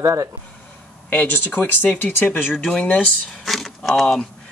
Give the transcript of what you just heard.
At it. Hey, just a quick safety tip as you're doing this.